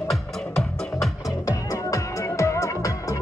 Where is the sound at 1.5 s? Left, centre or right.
Left.